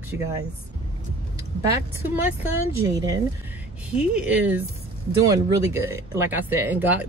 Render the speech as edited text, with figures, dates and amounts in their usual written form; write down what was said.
You guys, back to my son Jaden. He is doing really good, like I said, and God